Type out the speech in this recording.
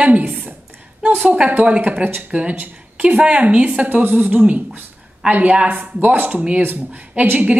À missa. Não sou católica praticante que vai à missa todos os domingos. Aliás, gosto mesmo é de igreja.